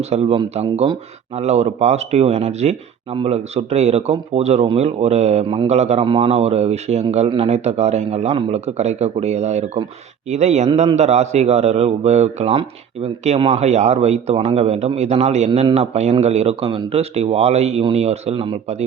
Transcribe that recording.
செல்வம் தங்கும். நல்ல ஒரு பாசிட்டிவ் எனர்ஜி நம்மளுக்கு சுற்றி இருக்கும். பூஜை ரூமில் ஒரு மங்களகரமான ஒரு விஷயங்கள், நினைத்த காரியங்கள்லாம் நம்மளுக்கு கிடைக்கக்கூடியதாக இருக்கும். இதை எந்தெந்த ராசிக்காரர்கள் உபயோகிக்கலாம், முக்கியமாக யார் வைத்து வணங்க வேண்டும், இதனால் என்னென்ன பயன்கள் இருக்கும் என்று ஸ்ரீ வாழை யூனிவர்ஸில் நம்ம பதிவு.